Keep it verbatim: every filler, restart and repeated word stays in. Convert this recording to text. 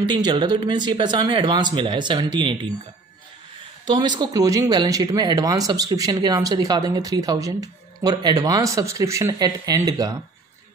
चल रहा है, तो it means ये पैसा हमें एडवांस मिला है सेवनटीन एटीन का। तो हम इसको closing balance sheet में एडवांस सब्सक्रिप्शन के नाम से दिखा देंगे थ्री थाउजेंड, और advance subscription at and का।